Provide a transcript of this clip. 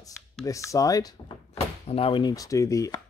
This side, and now we need to do the